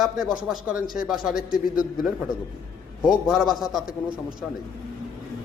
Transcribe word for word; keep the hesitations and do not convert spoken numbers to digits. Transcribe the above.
আপনি বসবাস করেন সেই বাসার একটি বিদ্যুৎ বিলের ফটোকপি, হোক ভাড়া বাসা, তাতে কোনো সমস্যা নেই।